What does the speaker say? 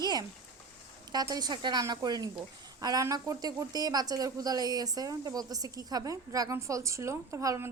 দিয়ে তাড়াতাড়ি শাকটা রান্না করে নিব। আর রান্না করতে করতে বাচ্চাদের ক্ষুধা লেগে গেছে, তো বলতেছে কী খাবে, ড্রাগন ফল ছিল, তো ভাবলাম।